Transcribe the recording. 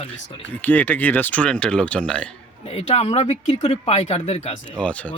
Service করি। কি এটা কি রেস্টুরেন্টের লোকজন নেয়? এটা আমরা বিক্রি করি পাইকারদের কাছে। ও আচ্ছা।